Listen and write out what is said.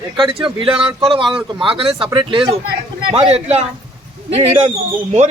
ఎక్కడ ఇచ్చినా వీళ్ళని అనుకోవాలి, వాళ్ళని అనుకోవాలి. మాకనేది సపరేట్ లేదు. మరి ఎట్లా? ఈడ మోరి.